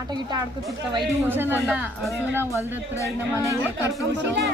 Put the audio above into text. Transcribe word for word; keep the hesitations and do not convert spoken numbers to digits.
ಆಟ ಗೀಟ ಆಡ್ಕೊತಿರ್ತಾವ. ಟ್ಯೂಷನ್ ಅಲ್ಲ, ಹಸುನ ಹೊಲ್ದತ್ರ ಇಂದ ಮನೆಗೆ ಕಟ್ಬಿಟ್ಟು.